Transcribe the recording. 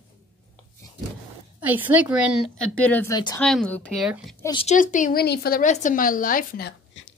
I feel like we're in a bit of a time loop here. It's just be Winnie for the rest of my life now.